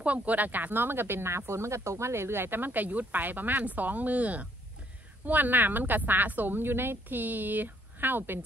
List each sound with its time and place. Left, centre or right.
0.0 s speech: right